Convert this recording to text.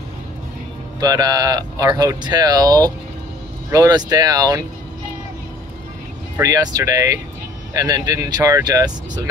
But our hotel wrote us down for yesterday and then didn't charge us. So